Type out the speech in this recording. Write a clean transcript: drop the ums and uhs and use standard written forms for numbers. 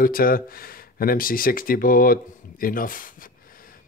Motor, an MC60 board, enough.